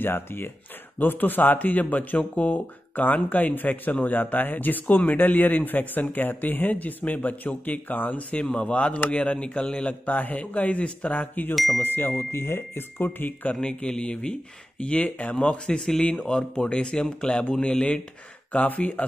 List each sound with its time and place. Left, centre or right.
0.0 s speech: left
0.9 s speech: left
8.4 s speech: left
10.0 s speech: left
11.5 s speech: centre
11.8 s speech: left
13.5 s speech: left
18.5 s speech: left